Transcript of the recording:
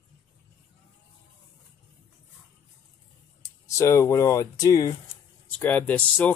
So what I'll do is grab this.